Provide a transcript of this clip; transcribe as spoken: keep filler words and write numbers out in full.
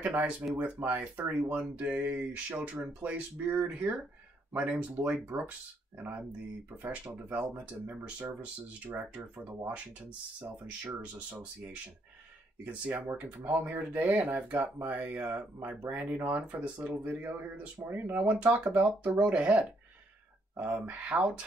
Recognize me with my thirty-one day shelter-in-place beard here. My name's Lloyd Brooks, and I'm the Professional Development and Member Services Director for the Washington Self-Insurers Association. You can see I'm working from home here today, and I've got my, uh, my branding on for this little video here this morning, and I want to talk about the road ahead. Um, how